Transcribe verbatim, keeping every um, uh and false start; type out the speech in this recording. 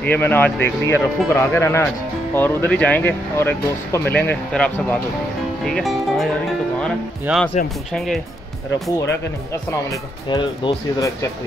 ये मैंने आज देख लिया, रफू करा के रहना आज, और उधर ही जाएंगे और एक दोस्त को मिलेंगे, फिर आपसे बात होती है, ठीक है। हाँ यार ये दुकान है, यहाँ से हम पूछेंगे रफू हो रहा है कि नहीं। अस्सलाम वालेकुम यार दोस्त, ये ज़रा चेक।